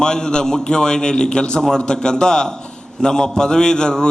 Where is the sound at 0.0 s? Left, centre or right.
Centre.